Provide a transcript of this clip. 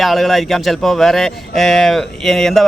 ആളുകളായിരിക്കാം, ചിലപ്പോൾ വേറെ എന്താ.